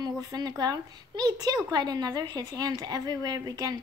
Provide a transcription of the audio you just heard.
Wolf in the crowd. "Me too," cried another. His hands everywhere began.